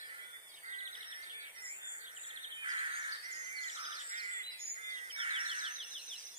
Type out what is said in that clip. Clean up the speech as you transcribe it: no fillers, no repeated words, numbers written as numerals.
(no speech)